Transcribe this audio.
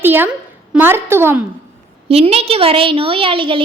மருத்துவம். இன்னைக்கு வரை நோயாளிகளின்.